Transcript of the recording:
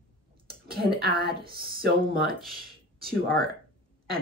can add so much to our